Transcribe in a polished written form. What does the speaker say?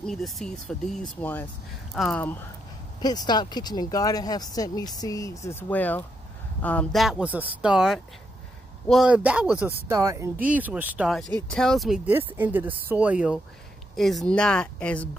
Me the seeds for these ones. Pitstop Kitchen and Garden have sent me seeds as well. That was a start. Well, if that was a start and these were starts, it tells me this end of the soil is not as